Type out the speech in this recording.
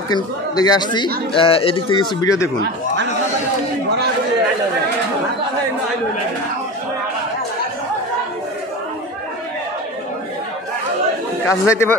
দক্ষিণ দিকে আসছি, এদিক থেকে কিছু ভিডিও দেখুন। কাছে যাইতে।